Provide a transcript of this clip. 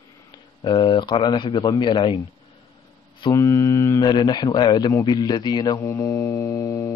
قرأ نافع بضم العين. ثم لنحن أعلم بالذين هم.